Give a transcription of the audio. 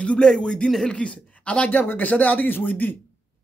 Duduble ay weydiina xilkiisa, adaa jaabka gashaday, adiga isweydii.